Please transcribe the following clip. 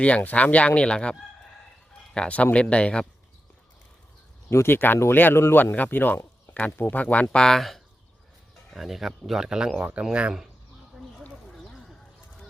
เลี้ยงสามอย่างนี่แหละครับ ก็สำเร็จได้ครับ อยู่ที่การดูแลล้วนๆครับพี่น้องการปลูกผักหวานป่า อันนี้ครับยอดกำลังออกงามๆ